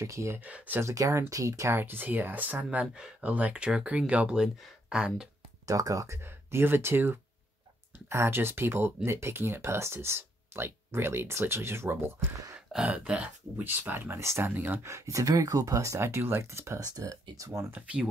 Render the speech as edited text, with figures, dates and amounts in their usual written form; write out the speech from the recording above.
Here. So the guaranteed characters here are Sandman, Electro, Green Goblin, and Doc Ock. The other two are just people nitpicking at posters. Like, really, it's literally just rubble there, which Spider-Man is standing on. It's a very cool poster. I do like this poster. It's one of the few